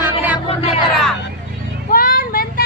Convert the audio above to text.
मागण्या पूर्ण करा. कोण म्हणता?